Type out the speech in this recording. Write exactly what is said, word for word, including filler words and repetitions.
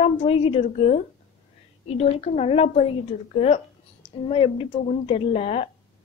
போய்கிட்டு இருக்குது. இது வரைக்கும் நல்லா போய்கிட்டு இருக்குது. இனிமேல் எப்படி போகும்னு தெரில.